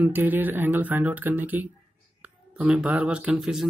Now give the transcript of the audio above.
Interior angle find out करने की, तो हमें बार बार कंफ्यूजन।